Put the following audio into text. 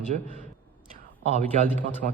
Abi geldik matematik.